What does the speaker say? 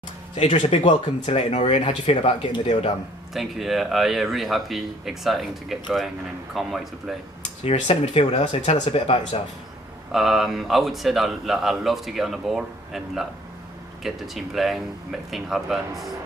So Idriss, a big welcome to Leyton Orient. How do you feel about getting the deal done? Thank you. Yeah, really happy, exciting to get going, and then can't wait to play. So you're a centre midfielder, so tell us a bit about yourself. I would say that I love to get on the ball and get the team playing, make things happen.